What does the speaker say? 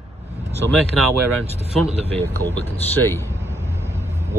So making our way around to the front of the vehicle, we can see